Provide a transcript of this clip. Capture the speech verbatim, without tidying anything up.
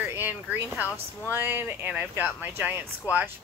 In greenhouse one, and I've got my giant squash.